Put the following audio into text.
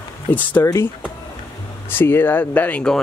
It's sturdy. See, that ain't going.